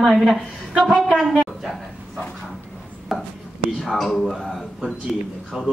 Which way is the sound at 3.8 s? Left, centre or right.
Centre.